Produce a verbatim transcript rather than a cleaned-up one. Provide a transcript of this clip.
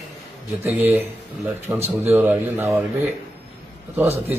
ಜೊತೆಗೆ ಲಕ್ಷ್ಮಣ್ ಸವದಿಯವರಾಗಲಿ, ನಾವಾಗಲಿ ಅಥವಾ ಸತೀಶ್.